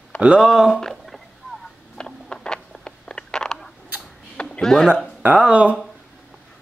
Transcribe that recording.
Hello? Bwana, halo.